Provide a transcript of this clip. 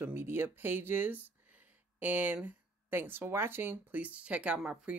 Media pages. And thanks for watching. Please check out my